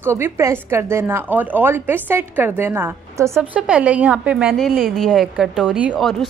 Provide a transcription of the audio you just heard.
को भी प्रेस कर देना और ऑल पे सेट कर देना। तो सबसे पहले यहाँ पे मैंने ले लिया है कटोरी और।